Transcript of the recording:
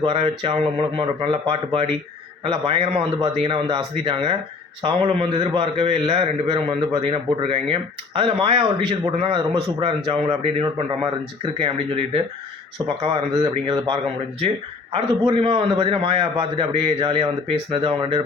வர வச்சு அவங்க மூலமாக ஒரு நல்ல பாட்டு பாடி நல்லா பயங்கரமாக வந்து பார்த்தீங்கன்னா வந்து அசத்திட்டாங்க. ஸோ அவங்களும் வந்து எதிர்பார்க்கவே இல்லை. ரெண்டு பேரும் வந்து பார்த்தீங்கன்னா போட்டிருக்காங்க. அதில் மாயா ஒரு டிஷர்ட் போட்டிருந்தாங்க. அது ரொம்ப சூப்பராக இருந்துச்சு. அவங்கள அப்படியே டினோட் பண்ணுற மாதிரி இருந்துச்சு, கிறுக்கேன் அப்படின்னு சொல்லிட்டு. ஸோ பக்காவாக இருந்தது அப்படிங்கிறத பார்க்க முடிஞ்சுச்சு. அடுத்து பூர்ணிமா வந்து பார்த்தீங்கன்னா மாயா பார்த்துட்டு அப்படியே ஜாலியாக வந்து பேசினது, அவங்க ரெண்டு பேரும்.